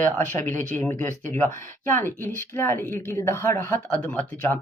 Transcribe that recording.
Aşabileceğimi gösteriyor. Yani ilişkilerle ilgili daha rahat adım atacağım.